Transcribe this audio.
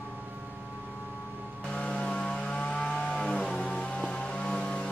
(no speech)